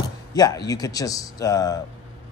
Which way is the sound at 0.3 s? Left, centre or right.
Centre.